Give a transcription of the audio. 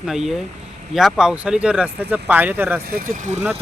नाही आहे. या पावसाळी जर रस्त्याचं पाहिलं तर रस्त्याचे पूर्ण.